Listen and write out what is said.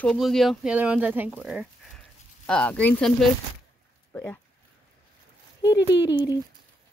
Bluegill. The other ones I think were green sunfish. But yeah.